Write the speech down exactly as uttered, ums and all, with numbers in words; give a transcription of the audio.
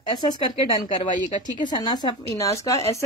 S S करके done करवाइएगा, ठीक है। सना सफीनाज का एस।